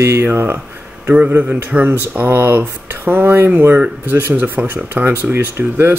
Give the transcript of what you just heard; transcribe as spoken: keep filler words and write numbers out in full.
The uh, derivative in terms of time, where position is a function of time, so we just do this.